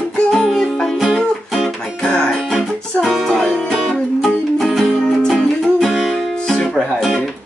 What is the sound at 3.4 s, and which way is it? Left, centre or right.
Music, centre.